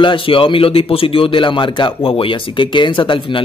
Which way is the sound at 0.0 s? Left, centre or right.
Left.